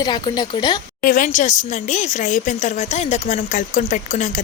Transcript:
రాకుండా కూడా ప్రివెంట్ చేస్తుందండి. ఫ్రై అయిపోయిన తర్వాత ఇందాక మనం కలుపుకొని పెట్టుకున్నాం కదా.